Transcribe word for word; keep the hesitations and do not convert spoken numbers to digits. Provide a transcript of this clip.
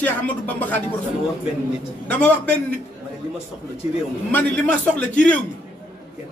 Cheikh Ahmadou Bamba Khadimu Rasul. Dama wax benn nit. Dama wax benn nit. Ma ne li ma soxla ci réew mi. Ma ni li ma soxla ci réew mi.